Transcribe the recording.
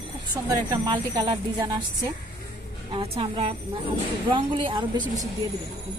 খুব সুন্দর একটা multi colour design আসছে। আচ্ছা, আমরা রঙগুলি আরো বেশি বেশি দিয়ে দিবেন।